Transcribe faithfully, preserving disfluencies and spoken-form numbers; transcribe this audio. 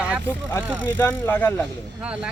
अचूक अचूक निदान लागायला लागलं. हा.